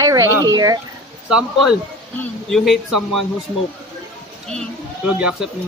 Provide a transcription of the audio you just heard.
Ma'am. Right Here. Sample, you hate someone who smoke. Pero gi-accept.